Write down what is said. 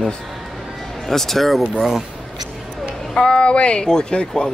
That's terrible, bro. Oh, wait. 4K quality.